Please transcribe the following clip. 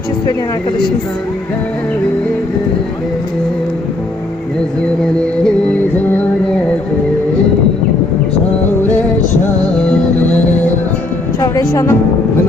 Söyleyen arkadaşımız. Çavreşanım.